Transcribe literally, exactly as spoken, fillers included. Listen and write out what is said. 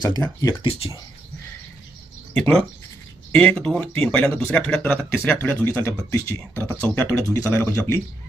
चालत्या एकतीसची. इथनं एक, दोन, तीन, पहिल्यांदा दुसऱ्या आठवड्यात, तर आता तिसऱ्या आठवड्यात जोडी चालत्या बत्तीसची. तर आता चौथ्या आठवड्यात जोडी चालायला पाहिजे आपली.